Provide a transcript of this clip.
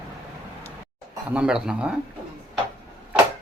అన్నం పెడుతున్నావా?